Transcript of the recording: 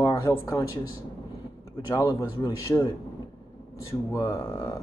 Are health conscious, which all of us really should, to